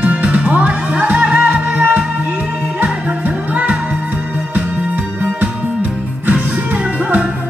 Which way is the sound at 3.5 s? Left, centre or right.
Right.